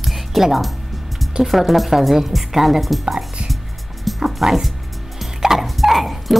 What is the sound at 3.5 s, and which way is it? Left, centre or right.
Music, centre.